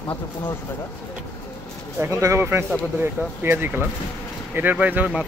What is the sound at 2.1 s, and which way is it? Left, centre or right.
Speech, right.